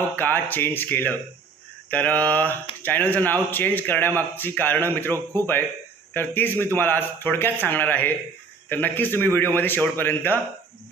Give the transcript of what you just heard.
का चेंज केलं? तर चॅनलचं नाव चेंज करण्यामागची कारणं मित्र खूप आहेत, तर तीच मी तुम्हाला आज थोडक्यात सांगणार आहे. तर नक्कीच तुम्ही व्हिडिओमध्ये शेवटपर्यंत.